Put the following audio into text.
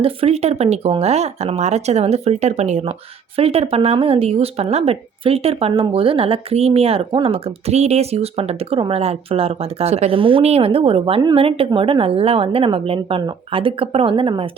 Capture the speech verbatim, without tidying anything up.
வந்து ஃபில்டர் பண்ணிக்கோங்க. நம்ம அரைச்சதை வந்து ஃபில்டர் பண்ணிடணும். ஃபில்டர் பண்ணாமல் வந்து யூஸ் பண்ணலாம். பட் ஃபில்டர் பண்ணும்போது நல்லா க்ரீமியாக இருக்கும். நமக்கு three days use பண்ணுறதுக்கு ரொம்ப நல்லா ஹெல்ப்ஃபுல்லாக இருக்கும். அதுக்காக இப்போ இது மூணையும் வந்து ஒரு ஒன் மினிட்டுக்கு மட்டும் நல்லா வந்து நம்ம பிளெண்ட் பண்ணணும். அதுக்கப்புறம் வந்து நம்ம.